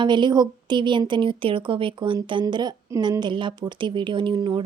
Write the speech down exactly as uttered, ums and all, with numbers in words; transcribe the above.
ನಾವು ಎಲ್ಲಿಗೆ ಹೋಗ್ತೀವಿ ಅಂತ ನೀವು ತಿಳ್ಕೊಬೇಕು ಅಂತಂದ್ರೆ ನಂದೆಲ್ಲ ಪೂರ್ತಿ ವಿಡಿಯೋ ನೀವು.